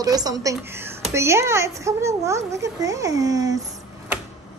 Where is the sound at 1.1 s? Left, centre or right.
Centre.